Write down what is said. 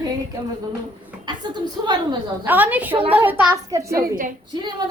কেমন করবো? আচ্ছা, তুমি সুপার রুমে যাও, যাও। অনেক সুন্দর হয়তো আজকের ছবি। সিঁড়ির মধ্যে।